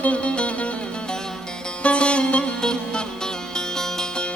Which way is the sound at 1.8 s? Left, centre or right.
Left.